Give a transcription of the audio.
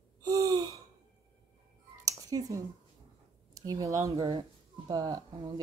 Excuse me. Even longer, but I'm gonna